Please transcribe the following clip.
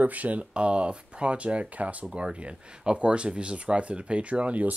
Description of Project Castle Guardian. Of course, if you subscribe to the Patreon, you'll